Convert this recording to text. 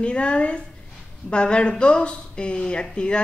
Unidades. Va a haber dos actividades.